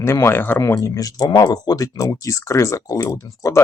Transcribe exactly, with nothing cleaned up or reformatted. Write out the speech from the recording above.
Немає гармонії між двома, виходить на утіс криза, коли один вкладає.